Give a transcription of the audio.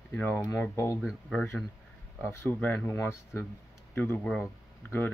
You know, a more bold version of Superman who wants to do the world good.